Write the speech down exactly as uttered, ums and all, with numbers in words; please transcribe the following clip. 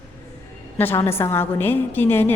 နှစ်ထောင့်နှစ်ဆယ့်ငါးခုနှစ်ပြည်နယ်နှင့်